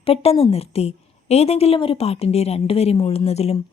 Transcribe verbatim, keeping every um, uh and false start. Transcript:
പെട്ടെന്ന് നിർത്തി ഏതെങ്കിലും ഒരു പാട്ടിന്റെ രണ്ടുവരി മൂളുന്നതിലും.